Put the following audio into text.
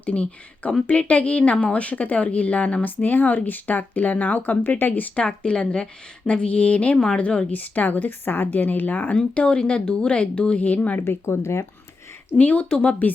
ಕಂಪ್ಲೀಟಾಗಿ ನಮ್ಮ ಅವಶ್ಯಕತೆ ಅವ್ರಿಗಿಲ್ಲ, ನಮ್ಮ ಸ್ನೇಹ ಅವ್ರಿಗೆ ಇಷ್ಟ ಆಗ್ತಿಲ್ಲ, ನಾವು ಕಂಪ್ಲೀಟಾಗಿ ಇಷ್ಟ ಆಗ್ತಿಲ್ಲ ಅಂದರೆ ನಾವು ಏನೇ ಮಾಡಿದ್ರೂ ಅವ್ರಿಗೆ ಇಷ್ಟ ಆಗೋದಕ್ಕೆ ಸಾಧ್ಯನೇ ಇಲ್ಲ. ಅಂಥವರಿಂದ ದೂರ ಇದ್ದು ಏನು ಮಾಡಬೇಕು ಅಂದರೆ, ನೀವು ತುಂಬ.